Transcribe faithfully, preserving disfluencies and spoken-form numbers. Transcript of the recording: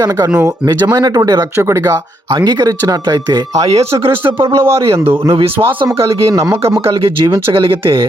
కనుక నువ్వు నిజమైనటువంటి రక్షకుడిగా అంగీకరించినట్లయితే, ఆ యేసుక్రీస్తు ప్రభుల వారి యందు నువ్వు విశ్వాసం కలిగి, నమ్మకం కలిగి జీవించగలిగితే.